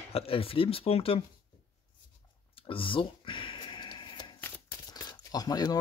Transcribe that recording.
Hat 11 Lebenspunkte. So. Auch mal eben noch.